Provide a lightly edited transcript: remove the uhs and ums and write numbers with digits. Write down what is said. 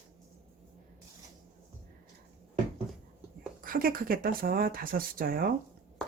크게 크게 떠서 5수저요.